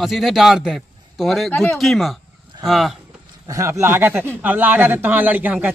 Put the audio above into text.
सीधे डार दे तोहरे गुटकी में। हाँ। अब लागत है तोहार लड़का हमका।